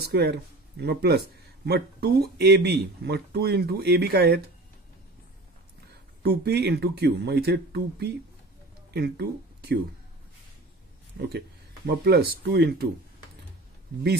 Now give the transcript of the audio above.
Square. Mug plus mug to A B, mug two into A B काय आहेत? To P into Q. मग इथे two P into Q, okay. Mug plus two into B.